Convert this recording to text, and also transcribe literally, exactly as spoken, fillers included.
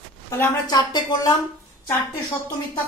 তাহলে আমরা চারটে করলাম, চারটে সত্য মিথ্যা।